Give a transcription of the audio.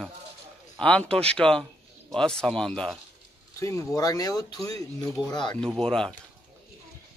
Антошка ва Самандар. Туй муборак неву, туй нуборак. Нуборак.